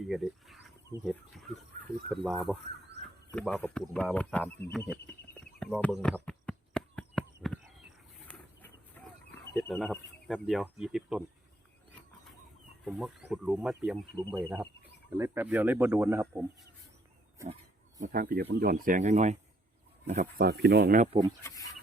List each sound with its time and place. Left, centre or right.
0.0 s a sound: centre
1.0 s speech: centre
5.5 s a sound: centre
8.3 s chicken: centre
12.8 s speech: centre
18.0 s speech: right
21.1 s speech: centre